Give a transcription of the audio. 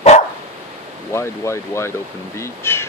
Wide, wide, wide open beach.